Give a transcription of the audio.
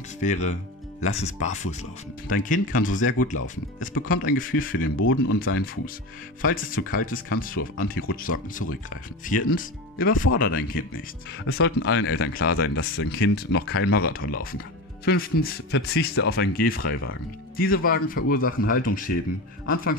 Wäre, lass es barfuß laufen. Dein Kind kann so sehr gut laufen. Es bekommt ein Gefühl für den Boden und seinen Fuß. Falls es zu kalt ist, kannst du auf Anti-Rutschsocken zurückgreifen. Viertens, überfordere dein Kind nicht. Es sollten allen Eltern klar sein, dass dein Kind noch kein Marathon laufen kann. Fünftens, verzichte auf einen Gehfreiwagen. Diese Wagen verursachen Haltungsschäden. Anfangs